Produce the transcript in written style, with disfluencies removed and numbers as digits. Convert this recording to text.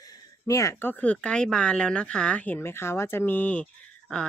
เนี่ยก็คือใกล้บานแล้วนะคะ เห็นไหมคะว่าจะมี